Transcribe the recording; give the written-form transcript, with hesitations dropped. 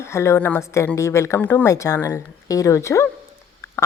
Hello నమస్తే అండి, welcome to my channel. ఈరోజు